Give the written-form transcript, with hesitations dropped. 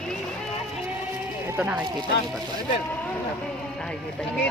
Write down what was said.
Ito, nakikita niyo ba ito? Nakikita niyo ba?